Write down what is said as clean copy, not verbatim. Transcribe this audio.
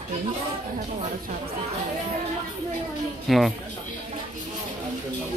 I have a lot of chopsticks. No.